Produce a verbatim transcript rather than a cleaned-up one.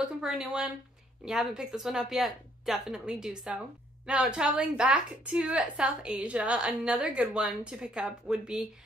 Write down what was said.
Looking for a new one and you haven't picked this one up yet, definitely do so. Now, traveling back to South Asia, another good one to pick up would be